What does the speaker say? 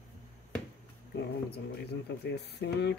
Ó, meus amores, vamos fazer assim.